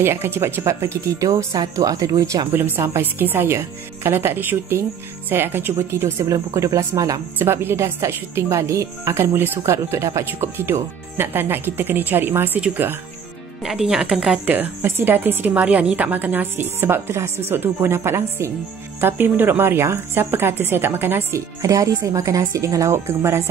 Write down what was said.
Saya akan cepat-cepat pergi tidur 1 atau 2 jam belum sampai skin saya. Kalau tak ada shooting, saya akan cuba tidur sebelum pukul 12 malam. Sebab bila dah start shooting balik, akan mula sukar untuk dapat cukup tidur. Nak tak nak kita kena cari masa juga. Ada yang akan kata, mesti Datin Seri Maria ni tak makan nasi, sebab itulah susuk tubuh nampak langsing. Tapi menurut Maria, siapa kata saya tak makan nasi? Hari-hari saya makan nasi dengan lauk kegemaran.